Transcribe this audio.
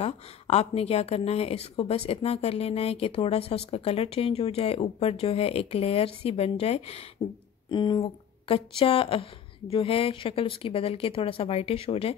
आपने क्या करना है, इसको बस इतना कर लेना है कि थोड़ा सा उसका कलर चेंज हो जाए, ऊपर जो है एक लेयर सी बन जाए, वो कच्चा जो है शक्ल उसकी बदल के थोड़ा सा वाइटिश हो जाए।